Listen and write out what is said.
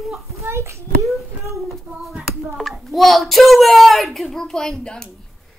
Like you throwing the ball at me. Well, too bad, because we're playing dummy.